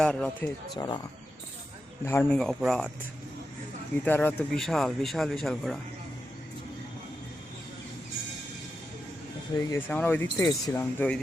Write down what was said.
রথে চড়া ধার্মিক অপরাধ। গীতার রথ বিশাল বিশাল বিশাল ঘোড়া হয়ে গিয়েছে। আমরা ওই দিক থেকে এসেছিলাম, তো ওই।